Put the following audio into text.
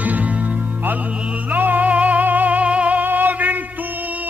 அல்லாஹ்வின்.